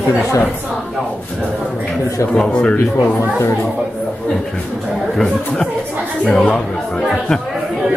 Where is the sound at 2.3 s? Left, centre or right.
Left.